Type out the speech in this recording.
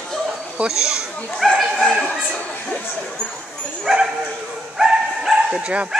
Push. Good job.